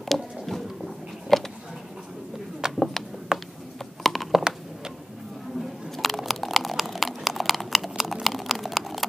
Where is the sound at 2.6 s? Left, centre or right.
Centre.